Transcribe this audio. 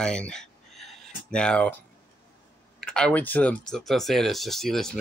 Now, I went to the theaters to see this